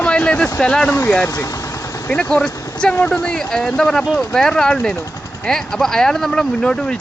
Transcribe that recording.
ഇത് സ്ഥലമാണെന്ന് വിചാരിച്ച്. പിന്നെ കുറച്ചങ്ങോട്ടൊന്ന് എന്താ പറയുക, അപ്പോൾ വേറൊരാളുണ്ടായിരുന്നു. അപ്പോൾ അയാൾ നമ്മളെ മുന്നോട്ട് വിളിച്ചു.